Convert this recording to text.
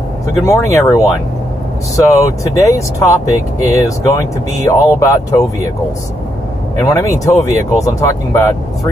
So good morning, everyone. So today's topic is going to be all about tow vehicles. And when I mean tow vehicles, I'm talking about